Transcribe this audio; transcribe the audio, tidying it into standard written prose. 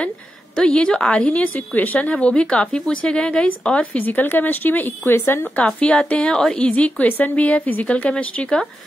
तो ये जो आर्हेनियस इक्वेशन है वो भी काफी पूछे गए हैं गाइस, और फिजिकल केमिस्ट्री में इक्वेशन काफी आते हैं और इजी इक्वेशन भी है फिजिकल केमिस्ट्री का।